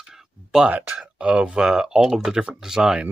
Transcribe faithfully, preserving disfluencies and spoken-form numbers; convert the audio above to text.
But of uh, all of the different designs,